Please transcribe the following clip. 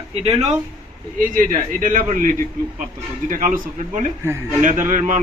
এটা হলো এই যে এটা লেবার রেট একটু পার্থক্য, যেটা কালো চকলেট বলে, লেদারের মান।